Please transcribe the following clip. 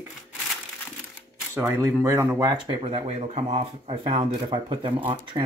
So I leave them right on the wax paper, that way it'll come off. I found that if I put them on,